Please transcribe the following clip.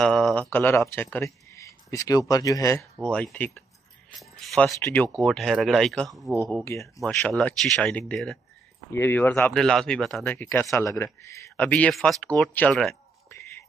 Colour आप check करें, इसके ऊपर जो है वो I think first जो कोट है रगड़ाई का वो हो गया। माशाल्लाह अच्छी शाइनिंग दे रहा है। ये व्यूअर्स आपने लाजमी बताना है कि कैसा लग रहा है। अभी ये फर्स्ट कोट चल रहा है।